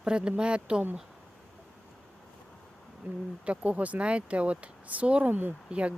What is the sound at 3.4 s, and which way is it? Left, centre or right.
Speech, right.